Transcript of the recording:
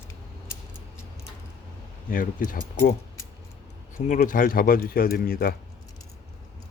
예, 이렇게 잡고 손으로 잘 잡아 주셔야 됩니다.